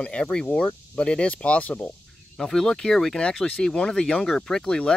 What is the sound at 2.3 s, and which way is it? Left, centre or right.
Speech, centre.